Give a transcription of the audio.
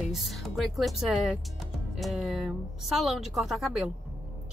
O Great Clips é salão de cortar cabelo.